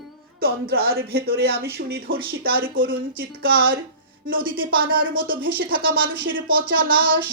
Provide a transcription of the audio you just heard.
তন্দ্রার ভেতরে আমি শুনি ধর্ষিতার করুণ চিৎকার, নদীতে পানার মতো ভেসে থাকা মানুষের পচা লাশ।